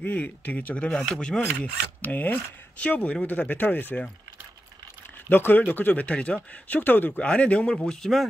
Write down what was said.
되겠죠. 그 다음에 안쪽 보시면 여기, 예, C hub 이런 것도 다 메탈로 됐어요. 너클 쪽 메탈이죠. 쇼크타워도 있고 안에 내용물을 보고 싶지만.